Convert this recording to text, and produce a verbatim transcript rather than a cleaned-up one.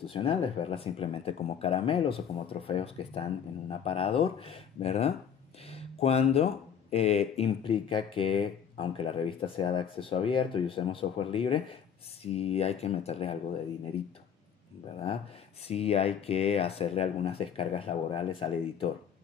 Institucionales, verlas simplemente como caramelos o como trofeos que están en un aparador, ¿verdad? Cuando eh, implica que, aunque la revista sea de acceso abierto y usemos software libre, sí hay que meterle algo de dinerito, ¿verdad? Sí hay que hacerle algunas descargas laborales al editor.